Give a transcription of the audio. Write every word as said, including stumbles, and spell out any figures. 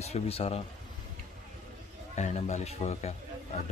इस पर भी सारा hand embellish work है।